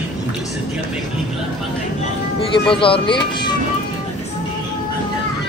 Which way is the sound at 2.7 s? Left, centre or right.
Centre.